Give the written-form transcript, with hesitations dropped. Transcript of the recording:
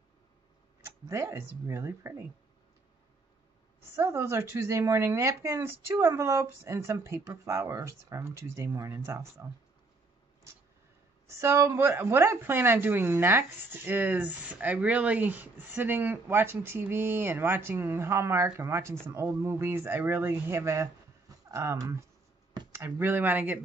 That is really pretty. So those are Tuesday morning napkins, 2 envelopes, and some paper flowers from Tuesday mornings also. So what I plan on doing next is I really sitting watching TV and watching Hallmark and watching some old movies. I really have a, I really want to get